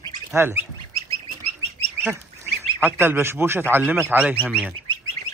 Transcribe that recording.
هلا. حتى البشبوشة تعلمت علي همين.